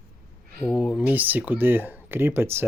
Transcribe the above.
У місці, куди кріпиться.